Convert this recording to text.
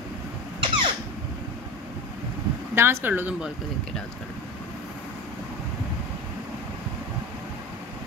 Dance कर लो तुम, ball को देख के डांस कर लो।